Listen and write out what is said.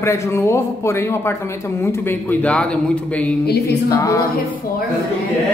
Prédio novo, porém o apartamento é muito bem cuidado, é muito bem Ele fez uma boa reforma, né?